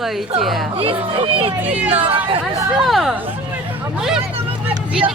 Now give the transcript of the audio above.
Действительно! А что?